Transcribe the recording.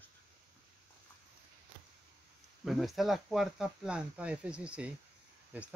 Bueno, esta es la cuarta planta FCC. Esta